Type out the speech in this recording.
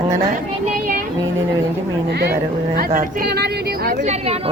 അങ്ങനെ മീനിന് വേണ്ടി മീനിന്റെ വരവിനെ കാത്ത്.